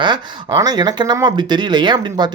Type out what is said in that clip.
ஆனால் எனக்கு என்னமோ அப்படி தெரியல. ஏன் அப்படின்னு.